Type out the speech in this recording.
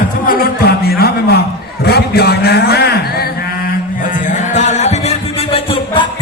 สมมติรถจอดนี่เนาะไปบอก รถจอดนะ ยาง ขอเสียง ต้อนรับพี่บิ๊กพี่บิ๊กไปจุดบั้ง